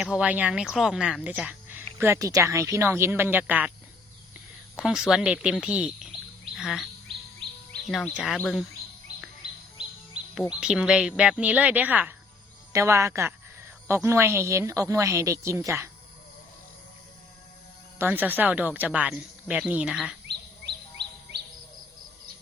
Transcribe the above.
เพราะว่ายางในคลองน้ำเด้อจ้ะเพื่อที่จะให้พี่น้องเห็นบรรยากาศ ของสวนได้เต็มที่ นะคะ พี่น้องจ๋าเบิง ปลูกทิมไว้แบบนี้เลยเด้อค่ะ แต่ว่ากะ ออกหน่วยให้เห็นออกหน่วยให้ได้กินจ้ะ ตอนเช้าๆดอกจะบานแบบนี้นะคะ